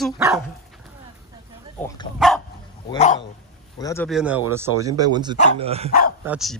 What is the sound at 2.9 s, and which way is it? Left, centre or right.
Speech, left.